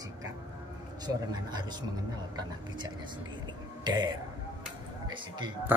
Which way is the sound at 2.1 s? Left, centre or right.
Centre.